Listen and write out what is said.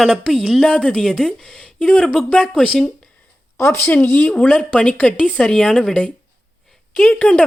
கலப்பு இல்லாதது எது? இது ஒரு book back question. Option இ உலர் பனிக்கட்டி சரியான விடை. கீழ்கண்ட